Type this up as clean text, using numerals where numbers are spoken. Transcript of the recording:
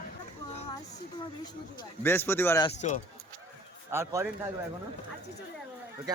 আসছি তোমার বৃহস্পতিবার। বৃহস্পতিবারে আসছো। আর কদিন থাকবে এখনো? আজকে চলে যাবো। তো।